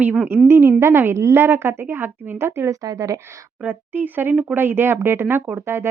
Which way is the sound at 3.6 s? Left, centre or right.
Right.